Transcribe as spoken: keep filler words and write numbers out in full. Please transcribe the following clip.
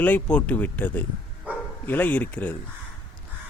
இலை போட்டுவிட்டது. இலை இருக்கிறது.